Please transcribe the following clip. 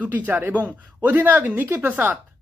2টি 4 এবং অধিনায়ক নিকি প্রসাদ।